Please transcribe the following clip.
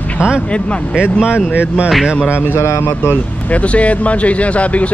Ha? Edman. Edman, Edman. Ayan, maraming salamat, tol. Ito si Edman, siya yung sinasabi ko sa